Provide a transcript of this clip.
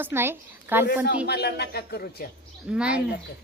नाही काल पण ती मला नका करूच्या. नाही नाही.